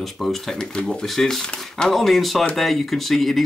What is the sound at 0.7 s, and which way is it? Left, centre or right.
Speech, centre.